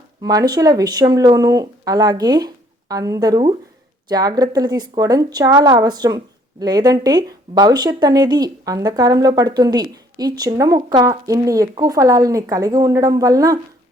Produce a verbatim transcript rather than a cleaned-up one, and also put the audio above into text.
మనుషుల విషయంలోనూ అలాగే అందరూ జాగ్రత్తలు తీసుకోవడం చాలా అవసరం. లేదంటే భవిష్యత్ అనేది అంధకారంలో పడుతుంది. ఈ చిన్న మొక్క ఇన్ని ఎక్కువ ఫలాలని కలిగి ఉండడం వలన.